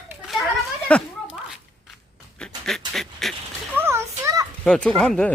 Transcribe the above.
근데 할아버지한테 물어봐. 그거 쓰라. 그래, 축구 하면 돼.